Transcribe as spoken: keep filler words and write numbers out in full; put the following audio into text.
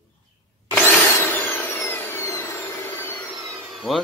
What?